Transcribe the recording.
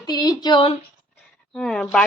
30 জন। হ্যাঁ।